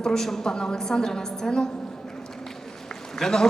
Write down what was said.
Запрошуємо пана Олександра на сцену. Для